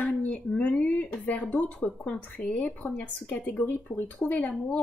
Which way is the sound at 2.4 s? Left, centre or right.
Left.